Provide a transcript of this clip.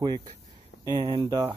Quick, and